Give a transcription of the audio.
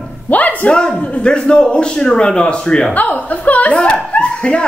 What? None. There's no ocean around Austria. Oh, of course. Yeah.